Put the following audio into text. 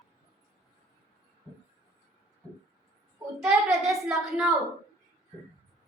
Uttar Pradesh, Lucknow.